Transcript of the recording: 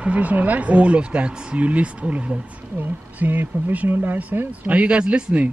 Provisional license. All of that. You list all of that. Oh, so you need a provisional license. Are you guys listening?